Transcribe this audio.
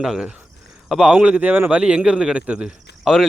அப்போ அவங்களுக்கு தேவையான வலி எங்கேருந்து கிடைத்தது? அவர்கள்